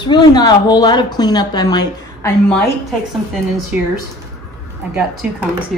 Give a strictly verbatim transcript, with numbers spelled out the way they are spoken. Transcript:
It's really not a whole lot of cleanup. I might, I might take some thinning shears. I've got two cones here.